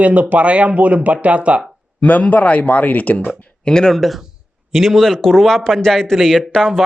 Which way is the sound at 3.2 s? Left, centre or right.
Centre.